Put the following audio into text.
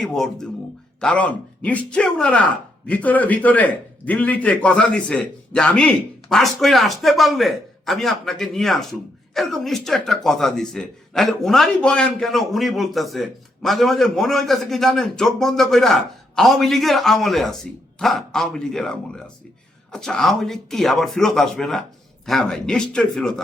Vote দিব। কারণ নিশ্চয় ওনারা ভিতরে ভিতরে দিল্লিতে কথা দিছে যে আমি পাশ করে আসতে পারলে আমি আপনাকে নিয়ে আসুন, এরকম নিশ্চয় একটা কথা দিছে। নাহলে ওনারই বয়ান কেন উনি বলতেছে? মাঝে মাঝে মনে হইতেছে কি জানেন, চোখ বন্ধ কইরা আওয়ামী লীগের আমলে আসি। হ্যাঁ, আওয়ামী লীগের আমলে আসি। আচ্ছা, আওয়ামী লীগ কি আবার ফেরত আসবে না? হ্যাঁ ভাই, নিশ্চয়ই ফেরত।